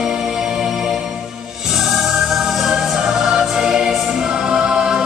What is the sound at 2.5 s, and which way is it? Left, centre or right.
Music, centre.